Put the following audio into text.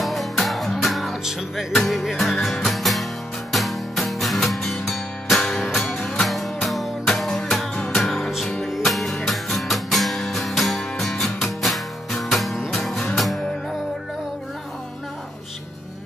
No, no, to me. No, no, no, no, to me. No, no, no, no, no, to me.